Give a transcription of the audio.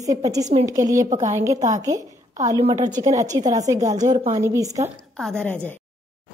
से 25 मिनट के लिए पकाएंगे ताकि आलू मटर चिकन अच्छी तरह से गल जाए और पानी भी इसका आधा रह जाए।